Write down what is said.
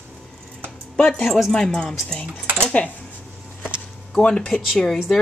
But that was my mom's thing. Okay. Going to pit cherries.